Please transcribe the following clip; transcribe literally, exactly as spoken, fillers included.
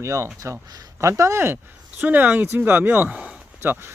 자, 간단해. 수분량이 증가하면, 자.